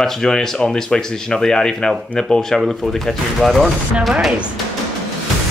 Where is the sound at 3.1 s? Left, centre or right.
Centre.